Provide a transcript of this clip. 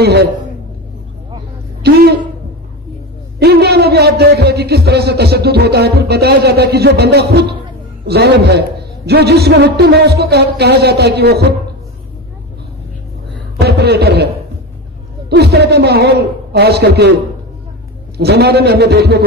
है कि इंडिया में भी आप देख रहे हैं कि किस तरह से तशद्दुद होता है। फिर बताया जाता है कि जो बंदा खुद जालिम है, जो जिसमें विक्टिम है, उसको कहा जाता है कि वो खुद परपेट्रेटर है। तो इस तरह का माहौल आजकल के जमाने में हमें देखने को।